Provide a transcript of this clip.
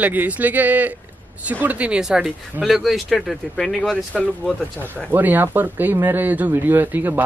लगी, इसलिए कि सिकुड़ती नहीं है साड़ी, मतलब स्ट्रेट रहती है। पहनने के बाद इसका लुक बहुत अच्छा आता है। और यहाँ पर कई मेरे ये जो वीडियो है, ठीक है,